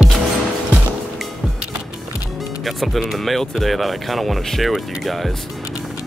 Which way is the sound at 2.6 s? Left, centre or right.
Centre.